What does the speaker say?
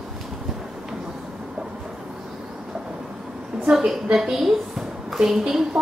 It's okay. That is painting.